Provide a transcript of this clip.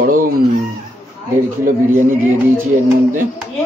গরম 1.5 কিলো বিরিয়ানি দিয়ে দিয়েছি এর মধ্যে।